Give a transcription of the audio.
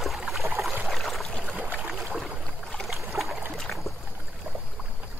(no speech)